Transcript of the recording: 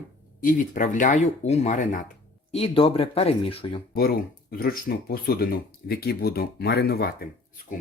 І відправляю у маринад. І добре перемішую. Беру зручну посудину, в якій буду маринувати скумбрію.